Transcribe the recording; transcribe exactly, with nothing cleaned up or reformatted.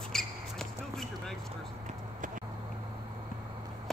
I still think your bag's a person.